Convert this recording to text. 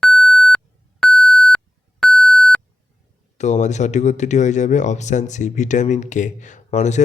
তো আমাদের সঠিক উত্তরটি হয়ে যাবে option C, vitamin K. মানুষের।